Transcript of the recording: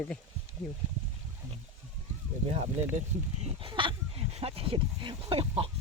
Đểไปหาไปเล่นด้วย โอ้ย.